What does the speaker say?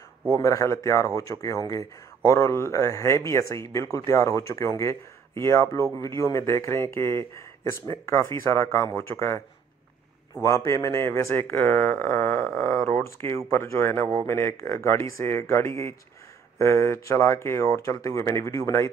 वो मेरा ख्याल है तैयार हो चुके होंगे और है भी ऐसे ही बिल्कुल तैयार हो चुके होंगे। ये आप लोग वीडियो में देख रहे हैं कि इसमें काफ़ी सारा काम हो चुका है। वहाँ पे मैंने वैसे एक रोड्स के ऊपर जो है ना वो मैंने एक गाड़ी से गाड़ी चला के और चलते हुए मैंने वीडियो बनाई।